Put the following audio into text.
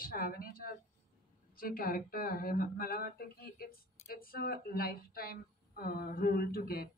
श्रावणीच्या जे character आहे, मला वाटतं की it's a lifetime role to get.